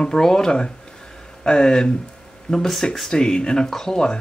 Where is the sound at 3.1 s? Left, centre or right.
Centre.